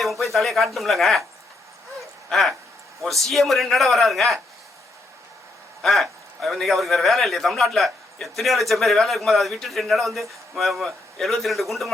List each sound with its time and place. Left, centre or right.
0.0 s a man's voice: centre
2.0 s a sound: centre
3.0 s a man's voice: centre
5.8 s a man's voice: centre